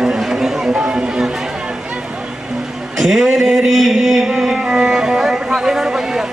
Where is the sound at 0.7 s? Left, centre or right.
Centre.